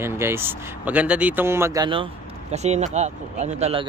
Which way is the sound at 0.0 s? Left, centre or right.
Centre.